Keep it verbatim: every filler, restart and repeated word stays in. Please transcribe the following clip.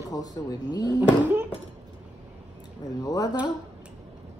Coaster with me. With no other.